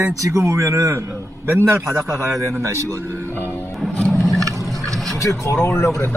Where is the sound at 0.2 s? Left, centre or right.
Right.